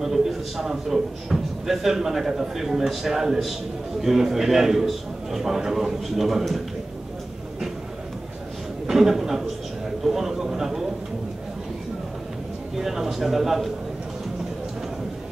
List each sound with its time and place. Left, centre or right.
0.0 s a man's voice: centre
8.8 s a man's voice: centre
10.0 s a sound: centre
12.7 s a man's voice: centre